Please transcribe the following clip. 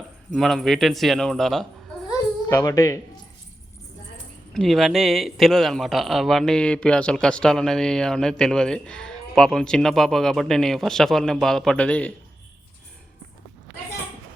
మనం wait and see అని ఉండాలా. కాబట్టి ఇవన్నీ తెలియదు అనమాట. అవన్నీ అసలు కష్టాలు అనేది తెలియదు. పాపం చిన్న పాప కాబట్టి నేను first of all నేను బాధపడ్డది.